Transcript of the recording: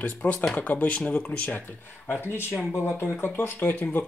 То есть просто как обычный выключатель. Отличием было только то, что этим